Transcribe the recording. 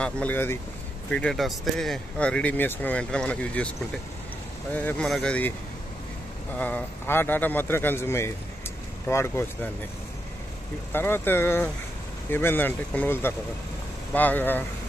నార్మల్గా అది free data వస్తే రిడీమ్ చేసుకున్న వెంటనే మనం యూజ్ చేసుకుంటే మనకు అది ఆ డేటా మాత్రమే కన్జ్యూమ్ అయ్యేది, వాడుకోవచ్చు దాన్ని. తర్వాత ఏమైందంటే కొన్ని రోజుల తర్వాత బాగా.